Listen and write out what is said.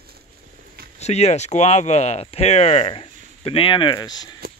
So yes, guava, pear, bananas.